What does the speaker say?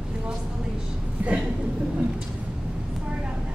We lost the leash. Sorry about that.